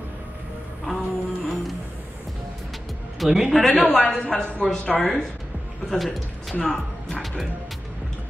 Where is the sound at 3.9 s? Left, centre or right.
Centre.